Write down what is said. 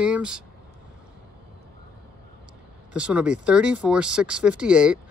This one will be 34,658.